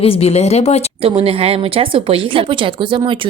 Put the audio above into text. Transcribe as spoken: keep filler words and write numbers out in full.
Білих грибочків. Тому не гаємо часу, поїхали. Для початку замочую.